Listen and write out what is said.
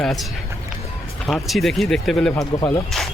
আছে। হাঁটছি, দেখি দেখতে পেলে ভাগ্য ভালো।